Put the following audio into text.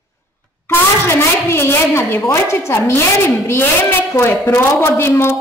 Kaže najprije jedna djevojčica, mjerim vrijeme koje provodimo.